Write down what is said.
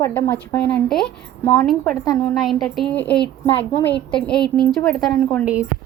పెట్టడం మర్చిపోయానంటే మార్నింగ్ పెడతాను 9:30, 8, మ్యాక్సిమం 8 నుంచి పెడతాను అనుకోండి.